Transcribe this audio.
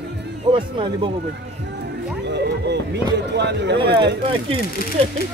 Oyo basima na liboko boye. Mingi étoile. Kini.